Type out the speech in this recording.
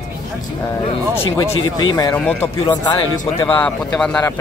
5 giri prima ero molto più lontano e lui poteva andare a